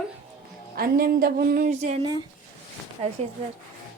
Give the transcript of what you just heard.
Annem de bunun üzerine arkadaşlar.